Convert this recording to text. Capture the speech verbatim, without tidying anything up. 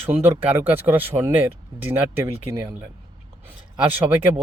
সুন্দর কারুকাজ করা স্বর্ণের ডিনার টেবিল কিনে আনলেন আর সবাইকে।